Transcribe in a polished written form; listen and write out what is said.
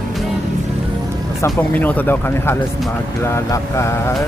10 minuto daw kami halos maglalakad.